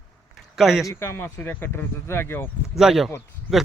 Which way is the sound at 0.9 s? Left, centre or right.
Left.